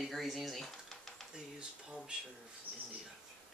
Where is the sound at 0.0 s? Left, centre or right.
Centre.